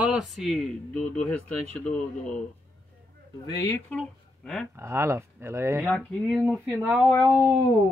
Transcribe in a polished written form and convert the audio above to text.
Isola-se do restante do veículo, né? Ah, ela é. E aqui no final é o.